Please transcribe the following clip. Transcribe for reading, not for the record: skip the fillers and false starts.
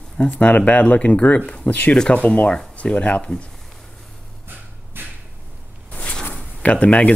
That's not a bad looking group. Let's shoot a couple more, see what happens. Got the magazine.